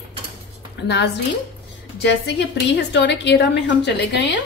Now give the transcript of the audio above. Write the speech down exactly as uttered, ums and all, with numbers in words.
नाजरीन, जैसे कि pre historic era में हम चले गए हैं।